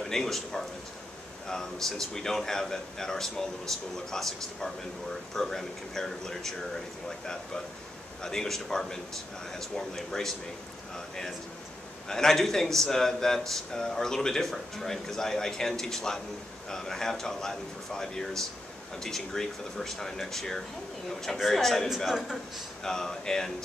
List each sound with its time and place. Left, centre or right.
0.0 s speech: centre
12.1 s a man's voice: centre
21.8 s a man's voice: centre
22.8 s speech: centre